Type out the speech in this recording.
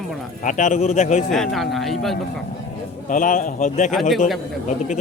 হাটে আরো গরু দেখা হয়েছে? না না, এইবার। তাহলে দেখেন হয়তো পেতে।